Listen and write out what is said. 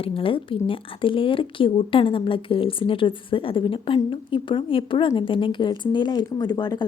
കാര്യങ്ങൾ. പിന്നെ അതിലേറെ ക്യൂട്ടാണ് നമ്മളെ ഗേൾസിന്റെ ഡ്രസ്സ്. അത് പിന്നെ പണ്ടും ഇപ്പോഴും എപ്പോഴും അങ്ങനെ തന്നെ ഗേൾസിന്റെയിലായിരിക്കും ഒരുപാട്.